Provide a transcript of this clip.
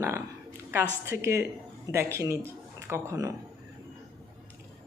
না, কাছ থেকে দেখেনি কখনো।